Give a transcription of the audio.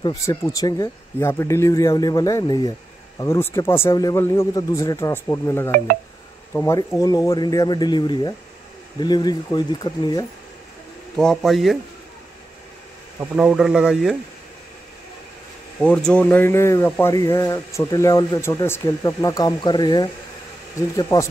से पूछेंगे यहाँ पे डिलीवरी अवेलेबल है नहीं है। अगर उसके पास अवेलेबल नहीं होगी तो दूसरे ट्रांसपोर्ट में लगाएंगे। तो हमारी ऑल ओवर इंडिया में डिलीवरी है, डिलीवरी की कोई दिक्कत नहीं है। तो आप आइए, अपना ऑर्डर लगाइए। और जो नए नए व्यापारी हैं, छोटे लेवल पे, छोटे स्केल पे अपना काम कर रहे हैं, जिनके पास।